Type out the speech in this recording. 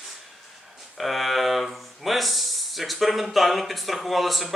Ми експериментально підстрахували себе.